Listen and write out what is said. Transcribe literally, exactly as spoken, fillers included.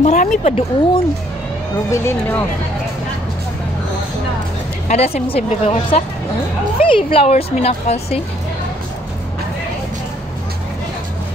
Marami pa doon. Rubilin, no. Ada sim sim flowers ah? Free flowers minakasi.